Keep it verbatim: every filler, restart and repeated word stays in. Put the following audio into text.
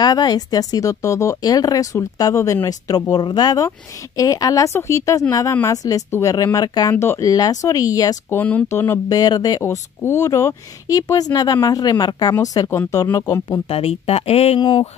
Este ha sido todo el resultado de nuestro bordado. Eh, a las hojitas nada más le estuve remarcando las orillas con un tono verde oscuro y pues nada más remarcamos el contorno con puntadita en hoja.